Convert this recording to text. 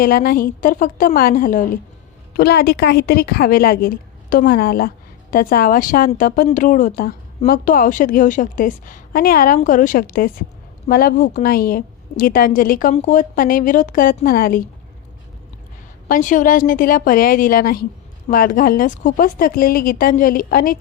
केला नाही, तर फक्त मान हलवली. "तुला आधी काहीतरी खावे लागेल," तो म्हणाला. त्याचा आवाज शांत पण दृढ होता. "मग तू औषध घेऊ शकतेस आणि आराम करू शकतेस." "मला भूक नाहीये," गीतांजली कमकुवतपणे विरोध करत म्हणाली. पण शिवराजने तिला पर्याय दिला नाही. वाद घालण्यास खूपच थकलेली गीतांजली.